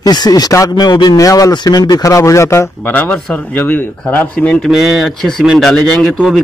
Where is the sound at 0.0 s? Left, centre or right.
Left.